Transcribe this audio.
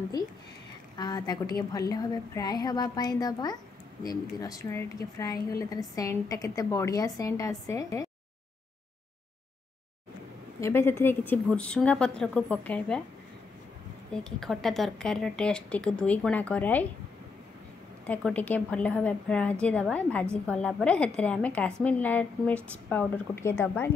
ତାକୁ ଟିକେ ଭଲ ଭାବେ ଫ୍ରାଏ ହେବା ପାଇଁ ଦେବା। ଯେମିତି ରସୁଣଟା ଟିକେ ଫ୍ରାଏ ହେଇଗଲେ ତା'ର ସେଣ୍ଟଟା କେତେ ବଢ଼ିଆ ସେଣ୍ଟ ଆସେ। ଏବେ ସେଥିରେ କିଛି ଭୁର୍ସୁଙ୍ଗା ପତ୍ରକୁ ପକାଇବା, ଯାହାକି ଖଟା ତରକାରୀର ଟେଷ୍ଟଟିକୁ ଦୁଇ ଗୁଣା କରାଏ। ତାକୁ ଟିକେ ଭଲ ଭାବେ ଭାଜିଦେବା। ଭାଜି ଗଲା ପରେ ସେଥିରେ ଆମେ କାଶ୍ମୀର ଲାଲ ମିର୍ଚ ପାଉଡ଼ରକୁ ଟିକେ ଦେବା।